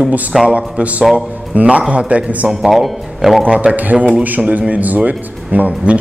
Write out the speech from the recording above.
Buscar lá com o pessoal na Corratec em São Paulo. É uma Corratec Revolution 2018, uma